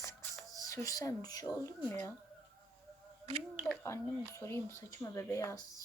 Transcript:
Sürsem bir şey olur mu ya? Bak anneme sorayım, saçıma bebe yağı.